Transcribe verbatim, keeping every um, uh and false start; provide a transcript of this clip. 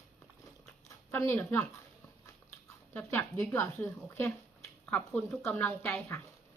จำนี่เหรอพี่น้อง จับๆยั่วๆซื้อโอเค ขอบคุณทุกกำลังใจค่ะ